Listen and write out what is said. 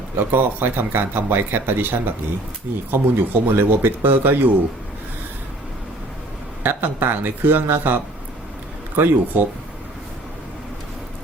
แล้วก็ค่อยทำการทำ wipe cache partition แบบนี้ นี่ข้อมูลอยู่ครบหมดเลย wallpaper ก็อยู่ แอปต่างๆในเครื่องนะครับ ก็อยู่ครบ